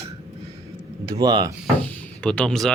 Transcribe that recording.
Два. Потім.